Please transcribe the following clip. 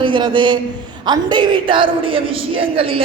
வருகிறது. அண்டை வீட்டாருடைய விஷயங்களில்.